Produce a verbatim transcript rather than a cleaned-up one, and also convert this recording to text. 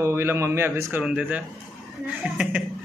ओवीला mummy अभ्यास करून देते.